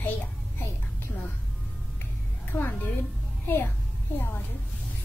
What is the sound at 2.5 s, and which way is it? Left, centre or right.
Speech, left.